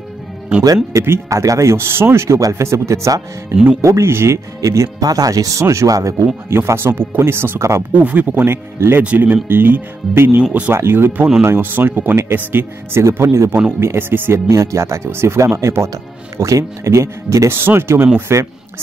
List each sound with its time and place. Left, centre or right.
1.0 s speech: right
1.4 s speech: right
4.6 s speech: right
6.5 s speech: right
7.9 s speech: right
8.7 s speech: right
9.0 s speech: right
10.7 s speech: right
14.5 s speech: right
17.6 s speech: right